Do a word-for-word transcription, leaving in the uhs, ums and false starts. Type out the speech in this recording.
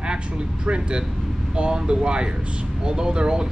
Actually printed on the wires. Although they're all